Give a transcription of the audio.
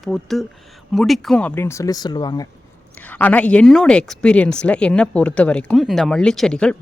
பூத்து முடிக்கும் அப்படின்னு சொல்லுவாங்க. ஆனால் என்னோடய எக்ஸ்பீரியன்ஸில் என்னை பொறுத்த வரைக்கும் இந்த மல்லிச்செடிகள்